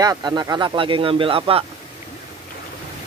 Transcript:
Lihat anak-anak lagi ngambil apa?